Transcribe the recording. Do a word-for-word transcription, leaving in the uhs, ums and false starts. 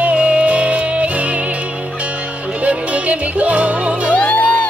Baby, look at me go.